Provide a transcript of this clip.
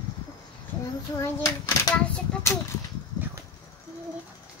Langsung aja, kita harus cepat nih. Takut ini.